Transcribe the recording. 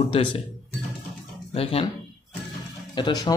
ঘুরতেছে। দেখেন এটা।